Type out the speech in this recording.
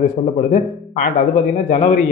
சொல்லப்படுது. அண்ட் அது பார்த்தீங்கன்னா ஜனவரி.